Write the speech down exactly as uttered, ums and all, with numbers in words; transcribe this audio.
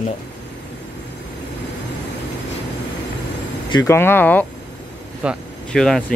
了。莒光号，算，修段。